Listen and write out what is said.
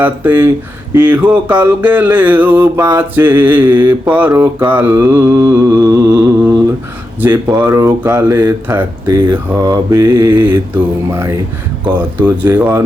ইহকাল গেলেও বাঁচে পরকাল, যে পরকালে থাকতে হবে তোমায় কত যে।